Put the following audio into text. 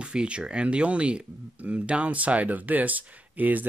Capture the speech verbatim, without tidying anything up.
Feature. And the only downside of this is